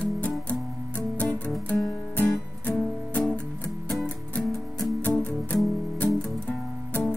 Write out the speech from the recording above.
(no speech)